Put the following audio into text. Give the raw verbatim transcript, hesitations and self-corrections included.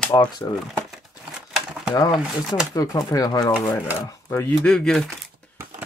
Box of it. Now, I don't, I just don't feel comfortable paying a hundred dollars right now. But you do get.